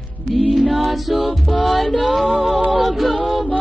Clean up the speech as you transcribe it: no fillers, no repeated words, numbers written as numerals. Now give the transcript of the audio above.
Di na so panagama.